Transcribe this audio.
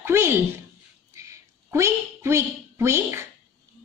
Quill. Quick, quick, quick.